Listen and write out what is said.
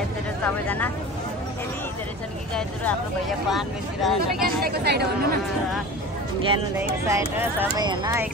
सबैजना यति धेरै छन् कि गाइजहरू। हाम्रो भैया पान बेचिरहेको, ज्ञानु दाइको साइड सबै होइन।